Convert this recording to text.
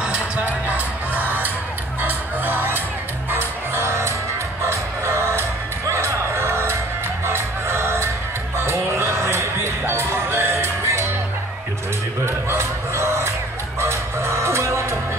Your teddy bear. Well, I